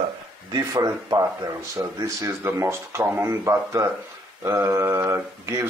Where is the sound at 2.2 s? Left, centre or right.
Right.